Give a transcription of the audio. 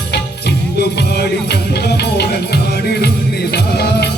ചിന്തുപാടി ചന്തമോടങ്ങാടിടുന്നിതാ.